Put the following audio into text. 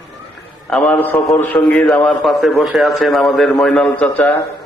আমার সফর সঙ্গী আমার পাশে বসে আছেন আমাদের ময়নাল চাচা।